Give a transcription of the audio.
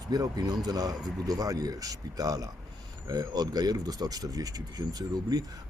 Zbierał pieniądze na wybudowanie szpitala. Od Gajerów dostał 40 tysięcy rubli,